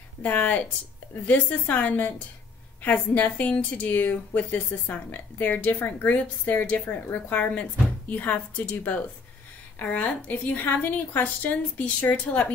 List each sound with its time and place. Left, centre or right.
0.2 s a woman's voice: left